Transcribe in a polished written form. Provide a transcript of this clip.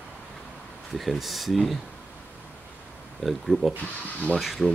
You can see a group of mushroom